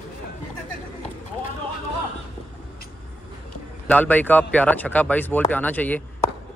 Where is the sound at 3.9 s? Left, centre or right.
Centre.